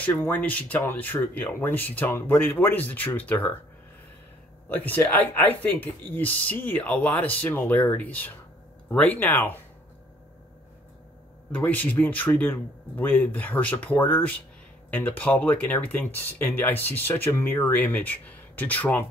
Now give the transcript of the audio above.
When is she telling the truth? You know, when is she telling, what is the truth to her? Like I said, I think you see a lot of similarities right now. The way she's being treated with her supporters and the public and everything. And I see such a mirror image to Trump.